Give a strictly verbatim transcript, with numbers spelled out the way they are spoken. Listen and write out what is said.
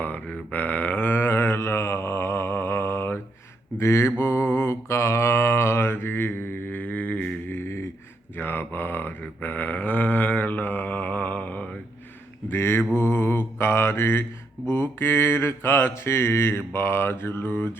বেলায় দেব কারে, যাবার বেলায় দেব কারে, বুকের কাছে বাজলো।